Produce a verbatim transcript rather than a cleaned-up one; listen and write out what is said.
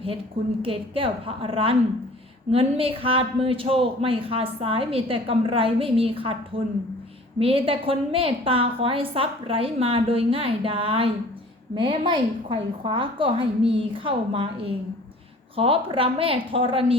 เพชรคุณเกตแก้วพระอรัญ เงินไม่ขาดมือโชคไม่ขาดสายมีแต่กำไรไม่มีขาดทุน มีแต่คนเมตตาขอให้ทรัพย์ไหลมาโดยง่ายดาย แม้ไม่ไขว่คว้าก็ให้มีเข้ามาเอง ขอพระแม่ธรณี